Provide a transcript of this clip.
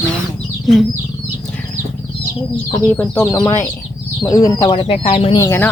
ແມ່ນ. ພໍດີเพิ่นต้มหน่อไม้ มื้ออื่นถ้าบ่ได้ไปขายมื้อนี้กันเนาะ.